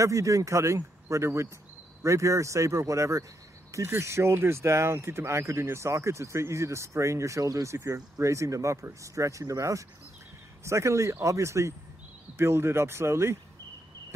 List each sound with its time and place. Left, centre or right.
0.0 s speech: right